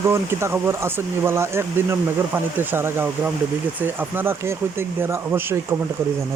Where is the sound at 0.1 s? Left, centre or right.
Right.